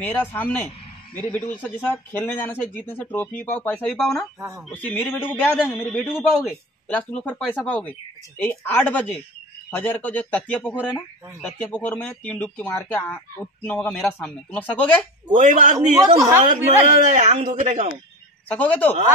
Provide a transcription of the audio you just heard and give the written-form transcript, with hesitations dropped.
मेरा सामने मेरे बेटे को जैसा जैसा खेलने जाने से जीतने से ट्रॉफी पाओ, पैसा भी पाओ ना। हाँ। उसी मेरे बेटे को ब्याह देंगे, मेरे बेटे को पाओगे, प्लस तुम लोग फिर पैसा पाओगे। ये 8 बजे हजार का जो ततिया पोखर है ना, ततिया पोखर में 3 डुबकी मार के उठना होगा मेरा सामने। तुम लोग सकोगे? कोई बात नहीं, ये तो मरद मरद है, आंग धोके देखा हूँ। सकोगे तो?